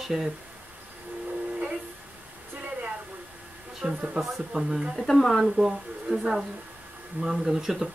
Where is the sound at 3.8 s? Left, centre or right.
Right.